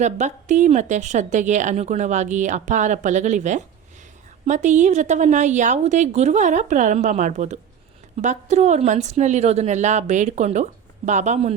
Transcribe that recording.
ಭಕ್ತಿ ಮತ್ತು ಶ್ರದ್ಧೆಗೆ ಅನುಗುಣವಾಗಿ ಅಪಾರ ಫಲಗಳಿವೆ. ಮತ್ತು ಈ ವ್ರತವನ್ನು ಯಾವುದೇ ಗುರುವಾರ ಪ್ರಾರಂಭ ಮಾಡ್ಬೋದು. ಭಕ್ತರು ಅವ್ರ ಮನಸ್ಸಿನಲ್ಲಿರೋದನ್ನೆಲ್ಲ ಬೇಡಿಕೊಂಡು ಬಾಬಾ ಮುಂದೆ.